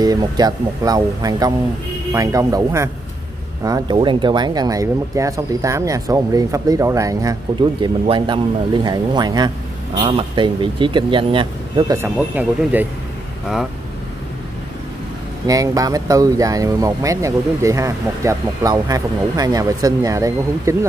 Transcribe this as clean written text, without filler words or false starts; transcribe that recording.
Một trệt một lầu, hoàn công đủ ha. Đó, chủ đang kêu bán căn này với mức giá 6,8 tỷ nha, sổ hồng riêng, pháp lý rõ ràng ha. Cô chú anh chị mình quan tâm liên hệ Nguyễn Hoàng ha. Đó, mặt tiền vị trí kinh doanh nha, rất là sầm uất nha cô chú anh chị. Đó. Ngang 3,4 m, dài 11 m nha cô chú anh chị ha. Một trệt một lầu, hai phòng ngủ, hai nhà vệ sinh, nhà đang có hướng chính.